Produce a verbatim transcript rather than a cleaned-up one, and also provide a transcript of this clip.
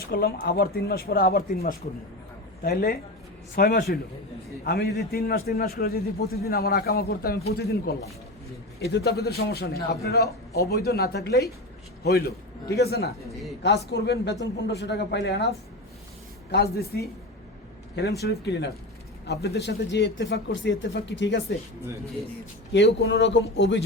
করলাম, আবার তিন মাস পরে আবার তিন মাস করবো, তাইলে ছয় মাস হইল। আমি যদি তিন মাস তিন মাস করে যদি প্রতিদিন আমার আকামা করতে আমি প্রতিদিন করলাম, এতে তো আপনাদের সমস্যা নেই। আপনারা অবৈধ না থাকলেই হইল, ঠিক আছে না? কাজ করবেন, বেতন পনেরোশো টাকা পাইলে এনাফ। কাজ দিছি হেরেম শরীফ ক্লিনার। আপনাদের সাথে যে ইত্তেফাক করছি, ইত্তেফাক কি ঠিক আছে? কেউ কোনো রকম অভিযোগ।